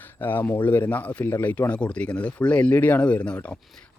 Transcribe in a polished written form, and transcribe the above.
മുകളിൽ വരുന്ന ഫില്ലർ ലൈറ്റുമാണ് കൊടുത്തിരിക്കുന്നത്. ഫുൾ LED ആണ് വരുന്നത് കേട്ടോ.